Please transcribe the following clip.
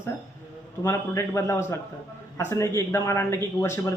तुम्हाला प्रोडक्ट बदलावंच लागतं. असं नाही की एकदा माल आणलं की एक वर्षभर.